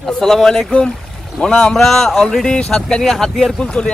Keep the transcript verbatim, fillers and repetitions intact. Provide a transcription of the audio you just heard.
আসসালামু আলাইকুম মোনা, আমরা অলরেডি সাতকানিয়া হাতিয়ারকুল চলে।